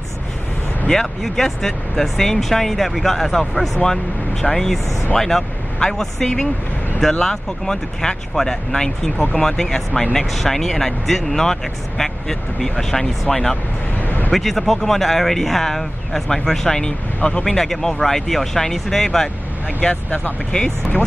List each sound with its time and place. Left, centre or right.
0.9 s speech: centre
1.2 s speech: centre
13.9 s a sound: left
14.3 s speech: centre; by 17.5 s left
17.5 s speech: centre
20.5 s speech: left